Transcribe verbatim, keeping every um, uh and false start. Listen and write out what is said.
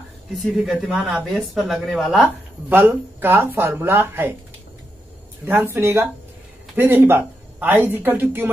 किसी भी गतिमान आवेश पर लगने वाला बल का फार्मूला है। ध्यान सुनिएगा। फिर यही बात, I is equal to Q।